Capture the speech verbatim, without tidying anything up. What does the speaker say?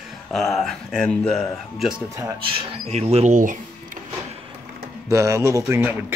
Uh, and uh, just attach a little, the little thing that would